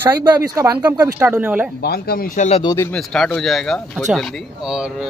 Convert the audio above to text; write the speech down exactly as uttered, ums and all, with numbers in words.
शाहिद भाई, अभी इसका बांधकाम कब स्टार्ट होने वाला है? बांधकाम इंशाल्लाह दो दिन में स्टार्ट हो जाएगा बहुत अच्छा। जल्दी और।